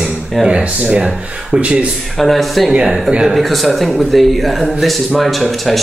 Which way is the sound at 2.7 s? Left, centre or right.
Centre.